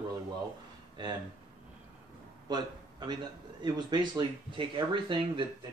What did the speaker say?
Really well, but I mean, it was basically take everything that